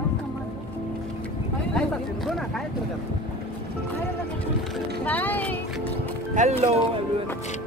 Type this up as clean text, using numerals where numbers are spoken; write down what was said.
Bye. Hello everyone.